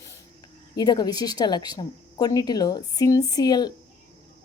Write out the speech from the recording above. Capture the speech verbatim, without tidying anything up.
ఇదొక విశిష్ట లక్షణం. కొన్నిటిలో సిన్సియల్.